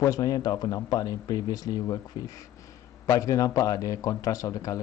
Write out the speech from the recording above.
Pun sebenarnya tak apa nampak ni previously work with, but kita nampak ada contrast of the color.